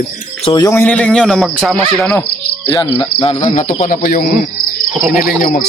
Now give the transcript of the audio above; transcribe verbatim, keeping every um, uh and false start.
So yung hiniling nyo na magsama sila, no? Ayan, na, na, natupad na po yung hiniling nyo.